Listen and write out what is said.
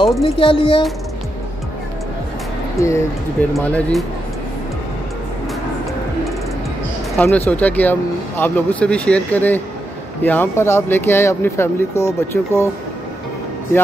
दाऊद ने क्या लिया? ये जुबैल माला जी। हमने सोचा कि हम आप लोगों से भी शेयर करें। यहाँ पर आप लेके आए अपनी फैमिली को, बच्चों को।